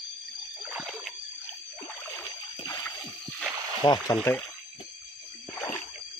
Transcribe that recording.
Wah, cantik.